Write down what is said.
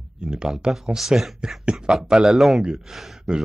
Il ne parle pas français, il ne parle pas la langue.